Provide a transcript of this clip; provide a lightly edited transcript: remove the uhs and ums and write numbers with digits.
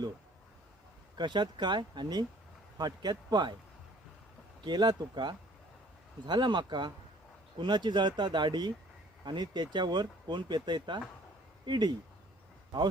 कशात काय आणि फाटक्यात पाय. केला तुका झाला माका. कुणाची जळता दाढी आणि त्याच्यावर कोण पेतयता इडी.